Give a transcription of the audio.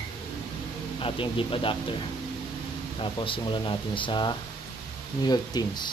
Ating deep adapter. Tapos simulan natin sa New York Teens.